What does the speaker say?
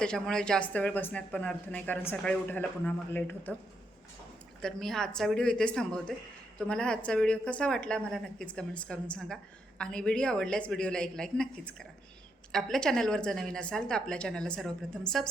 त्याच्यामुळे जास्त वेळ बसण्यात पण अर्थ नाही, कारण सकाळी उठायला पुन्हा मग लेट होतं. तर मी हा आजचा व्हिडिओ इथेच थांबवते. तुम्हाला हा आजचा व्हिडिओ कसा वाटला मला नक्कीच कमेंट्स करून सांगा आणि व्हिडिओ आवडल्यास व्हिडिओला एक लाईक नक्कीच करा. आपल्या चॅनलवर जर नवीन असाल तर आपल्या चॅनलला सर्वप्रथम.